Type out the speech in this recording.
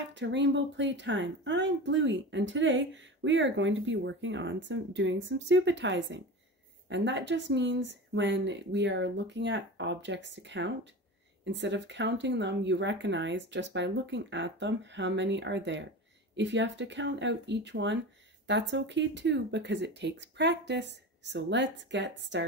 Back to Rainbow Playtime. I'm Bluey, and today we are going to be working on doing some subitizing. And that just means when we are looking at objects to count, instead of counting them, you recognize just by looking at them how many are there. If you have to count out each one, that's okay too, because it takes practice. So let's get started.